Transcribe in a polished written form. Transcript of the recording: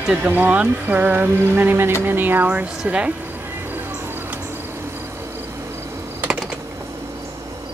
Did the lawn for many, many, many hours today.